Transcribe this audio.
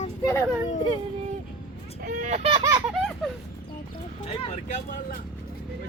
പറിക്കാൻ പാടില്ല.